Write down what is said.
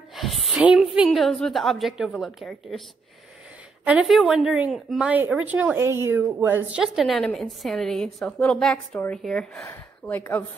Same thing goes with the Object Overload characters. And if you're wondering, my original AU was just Inanimate Insanity, so little backstory here, like of